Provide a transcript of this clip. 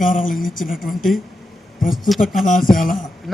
అందించినటువంటి ప్రస్తుత కళాశాల.